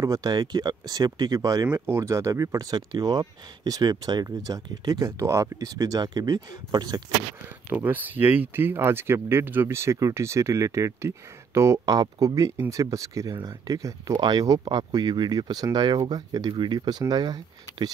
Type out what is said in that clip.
बताया कि सेफ्टी के बारे में और ज़्यादा भी पढ़ सकती हो आप इस वेबसाइट पे जाके, ठीक है। तो आप इस पे जाके भी पढ़ सकते हो। तो बस यही थी आज की अपडेट जो भी सिक्योरिटी से रिलेटेड थी। तो आपको भी इनसे बच के रहना है, ठीक है। तो I hope आपको ये वीडियो पसंद आया होगा। यदि वीडियो पसंद आया है तो इसे